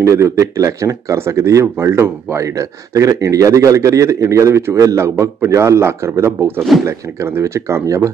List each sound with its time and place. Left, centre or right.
0.0 s speech: right